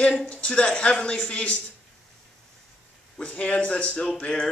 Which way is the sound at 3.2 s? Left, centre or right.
Left.